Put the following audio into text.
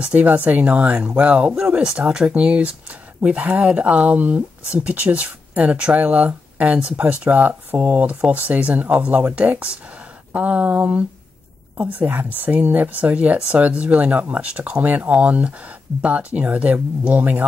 Steve Arts 89. Well, a little bit of Star Trek news. We've had some pictures and a trailer and some poster art for the fourth season of Lower Decks. Obviously, I haven't seen the episode yet, so there's really not much to comment on. But, you know, they're warming up.